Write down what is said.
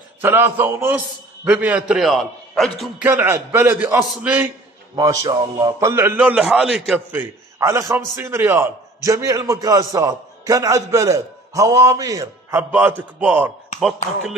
3.5 ب100 ريال. عندكم كنعد بلدي أصلي ما شاء الله، طلع اللون لحاله يكفي، على 50 ريال، جميع المقاسات. كنعد بلد، هوامير، حبات كبار، بطنه كل.